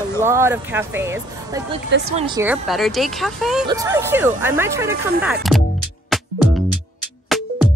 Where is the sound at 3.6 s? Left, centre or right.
Centre.